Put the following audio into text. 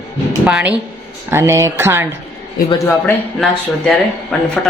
પાણી અને ખાંડ એ બધું આપણે નાખશું અત્યારે. અને ફટાફટ.